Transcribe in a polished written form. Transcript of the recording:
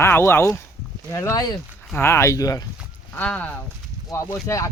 હા, આવું આવું. હેલો આય. હા, આવી ગયો. હા, વાબો છે.